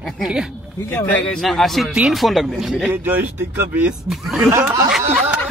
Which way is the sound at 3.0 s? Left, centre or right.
Right.